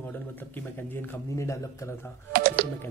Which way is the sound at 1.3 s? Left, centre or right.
Left.